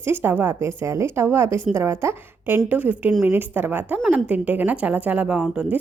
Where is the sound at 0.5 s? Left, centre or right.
Right.